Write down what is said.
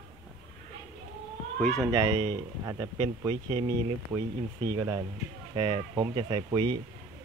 ปุ๋ยส่วนใหญ่อาจจะเป็นปุ๋ยเคมีหรือปุ๋ยอินทรีย์ก็ได้นะแต่ผมจะใส่ปุ๋ย